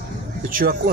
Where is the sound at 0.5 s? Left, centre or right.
Right.